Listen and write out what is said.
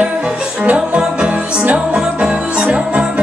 No more booze, no more booze, no more.